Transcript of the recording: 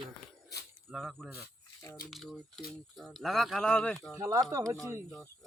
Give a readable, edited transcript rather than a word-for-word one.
লাগা 20,000। 1 2 3 4 লাগা, খেলা হবে। খেলা তো হচ্ছে। 10।